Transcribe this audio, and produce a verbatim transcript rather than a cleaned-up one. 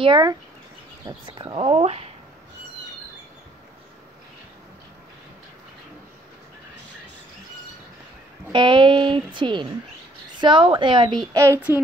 Here. Let's go. eighteen. So they would be eighteen.